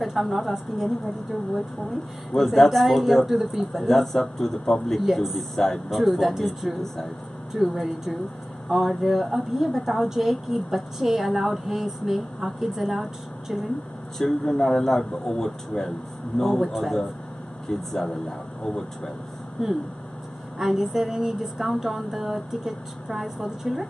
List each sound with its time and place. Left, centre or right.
0.0 s a woman's voice: centre
3.8 s speech: centre
5.0 s a woman's voice: centre
14.1 s speech: centre
16.6 s a woman's voice: centre
17.6 s speech: centre
19.6 s speech: centre
20.5 s a woman's voice: centre